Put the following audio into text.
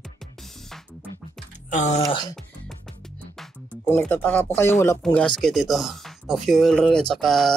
Kung nagtataka po kayo, wala pong gasket ito. Ang fuel rail at saka